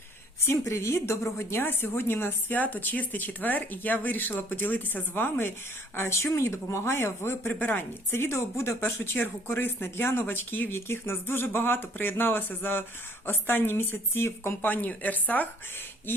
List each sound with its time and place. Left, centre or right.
0.3 s a woman's voice: left